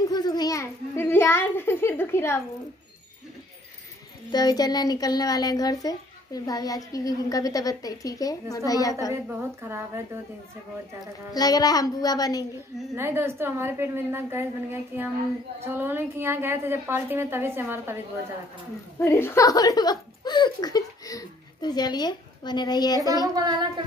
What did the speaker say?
खुश हो गई हैं, फिर बिहार से फिर दुखी रहा। तो अभी चलना निकलने वाले हैं घर से। फिर भाभी आज की उनका भी तबीयत नहीं ठीक है और भैया का तबीयत बहुत खराब है, 2 दिन से बहुत ज्यादा खराब लग रहा है हम बुआ बनेंगे। नहीं दोस्तों, हमारे पेट में इतना गैस बन गया कि हम सलोनी के यहाँ गए थे जब पार्टी में, तभी से हमारा तबीयत बहुत ज्यादा खराब है। अरे बाप रे बाप। तो चलिए बने रहिए ऐसे ही।